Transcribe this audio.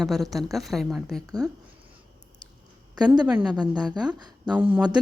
ಬರೋ ತನಕ ಫ್ರೈ ಮಾಡಬೇಕು. ಕಂದು ಬಣ್ಣ ಬಂದಾಗ ನಾವು ಮೊದಲು.